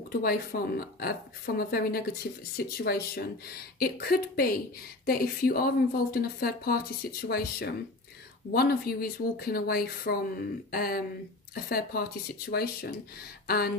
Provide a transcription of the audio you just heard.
Away from a very negative situation. It could be that if you are involved in a third party situation, one of you is walking away from a third party situation, and